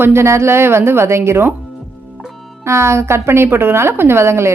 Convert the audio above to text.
கொஞ்ச நேரத்தில் வந்து வதங்கிரும். கட் பண்ணி போட்டுக்கிறதுனால கொஞ்சம் வதங்க.